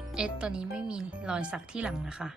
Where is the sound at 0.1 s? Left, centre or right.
Centre.